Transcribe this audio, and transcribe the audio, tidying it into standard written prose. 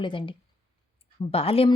లేదండి. బాల్యం.